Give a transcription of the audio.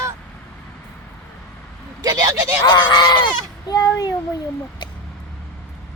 Geliyor, geliyor, geliyor. Ya.